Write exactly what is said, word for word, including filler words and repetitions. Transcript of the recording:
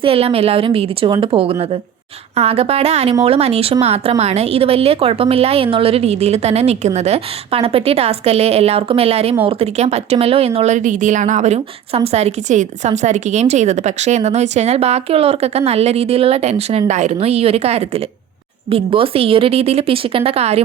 എല്ലാം എല്ലാവരും വീതിച്ചുകൊണ്ട് പോകുന്നത്. ആകപ്പാടെ അനുമോളും അനീഷും മാത്രമാണ് ഇത് വലിയ കുഴപ്പമില്ല എന്നുള്ളൊരു രീതിയിൽ തന്നെ നിൽക്കുന്നത്. പണപ്പെട്ടി ടാസ്ക് അല്ലേ, എല്ലാവർക്കും എല്ലാവരെയും ഓർത്തിരിക്കാൻ പറ്റുമല്ലോ എന്നുള്ളൊരു രീതിയിലാണ് അവരും സംസാരിക്കുക ചെയ് സംസാരിക്കുകയും ചെയ്തത്. പക്ഷേ എന്തെന്ന് വെച്ച് കഴിഞ്ഞാൽ ബാക്കിയുള്ളവർക്കൊക്കെ നല്ല രീതിയിലുള്ള ടെൻഷൻ ഉണ്ടായിരുന്നു ഈ ഒരു കാര്യത്തിൽ. ബിഗ് ബോസ് ഈ ഒരു രീതിയിൽ പിശുക്കേണ്ട കാര്യം.